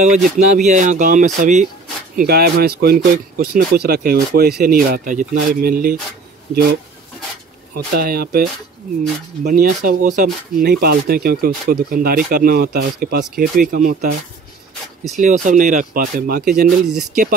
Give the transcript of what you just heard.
लगभग जितना भी है यहाँ गांव में सभी गाय भैंस कोई न कोई कुछ न कुछ रखे हुए, कोई ऐसे नहीं रहता है। जितना भी मेनली जो होता है यहाँ पे बनिया सब, वो सब नहीं पालते हैं क्योंकि उसको दुकानदारी करना होता है, उसके पास खेत भी कम होता है, इसलिए वो सब नहीं रख पाते। बाकी जनरली जिसके पास।